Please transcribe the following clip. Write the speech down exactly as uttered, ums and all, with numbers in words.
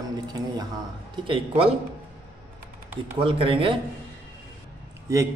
हम लिखेंगे यहाँ, ठीक है, इक्वल इक्वल करेंगे, ये।